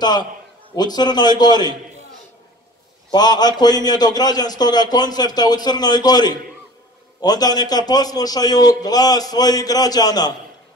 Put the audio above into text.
U Crnoj Gori. Pa ako im je do građanskog koncepta u Crnoj Gori, onda neka poslušaju glas svojih građana.